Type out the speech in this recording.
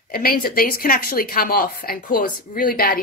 It means that these can actually come off and cause really bad